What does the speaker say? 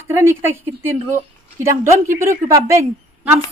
Kren ïa kita ki kyntien ruh, ki dang don ki briew kiba beiñ. Ngam.